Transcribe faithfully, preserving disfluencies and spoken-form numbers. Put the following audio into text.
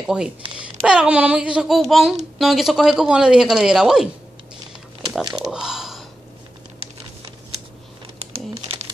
Cogí. Pero como no me quiso cupón, no me quiso coger cupón, le dije que le diera voy. Ahí está todo. Okay.